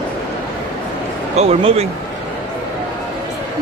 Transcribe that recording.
Oh, we're moving.